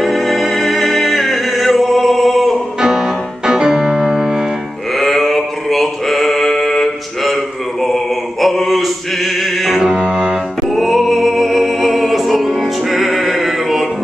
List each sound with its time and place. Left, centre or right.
0.0 s music: centre
2.8 s music: centre
4.9 s male singing: centre
7.8 s mantra: centre
9.8 s music: centre
10.7 s music: centre